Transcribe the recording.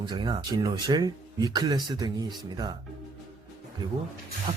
공장이나 진로실, 위클래스 등이 있습니다. 그리고